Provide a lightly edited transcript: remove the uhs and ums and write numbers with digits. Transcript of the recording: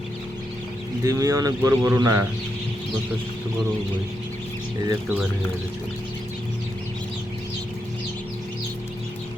ডিমই অনেক বড় বড় না, বস্তা তো বড় হবই। এই যে একটা বাইরে হয়ে গেছে।